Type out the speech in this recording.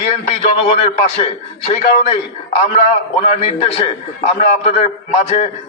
BNP জনগণের পাশে। সেই কারণেই আমরা ওনার নির্দেশে আমরা আপনাদের মাঝে।